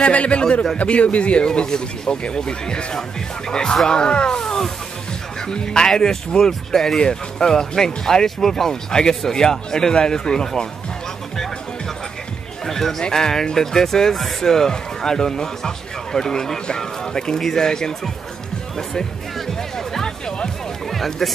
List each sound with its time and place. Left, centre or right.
0.0 s speech: left
4.4 s speech: centre
12.6 s a sound: centre
13.1 s speech: centre
18.8 s music: centre
20.9 s speech: centre